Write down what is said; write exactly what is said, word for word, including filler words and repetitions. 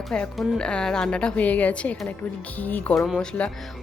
এখন রান্নাটা হয়ে গেছে। এখানে একটু ঘি, গরম মশলা।